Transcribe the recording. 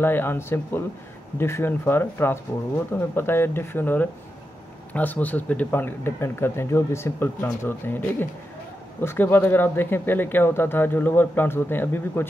On simple diffusion for transport. वो तो हमें पता है डिफ्यूजन और ऑस्मोसिस पे डिपेंड करते हैं जो भी सिंपल प्लांट्स होते हैं, ठीक है। उसके बाद अगर आप देखें पहले क्या होता था, जो लोअर प्लांट्स होते हैं अभी भी कुछ।